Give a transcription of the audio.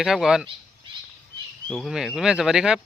ครับก่อน ดูคุณแม่ คุณแม่สวัสดีครับ